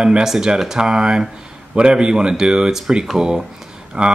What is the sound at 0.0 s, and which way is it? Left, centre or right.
Speech, centre.